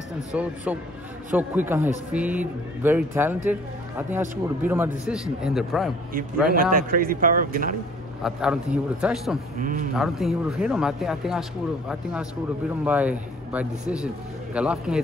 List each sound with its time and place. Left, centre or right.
0.3 s a man's voice: centre
6.1 s speech: right
8.2 s a man's voice: centre
9.6 s speech: right
9.9 s a man's voice: centre